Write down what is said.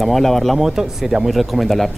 Vamos a lavar la moto, sería muy recomendable.